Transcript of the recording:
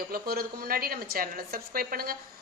போகிறதுக்கு முன்னாடி நம்ம சேனலை சப்ஸ்கிரைப் பண்ணுங்க.